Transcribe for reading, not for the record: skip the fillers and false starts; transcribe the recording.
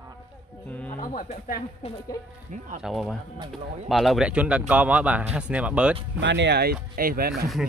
អត់មកពាក់តាធ្វើម៉េចគេ ចាំបាទបាទឥឡូវវរៈជនដឹកកមកបាទស្នេហ៍មកបឺត បាទនេះអីអេវ៉ែនបាទ។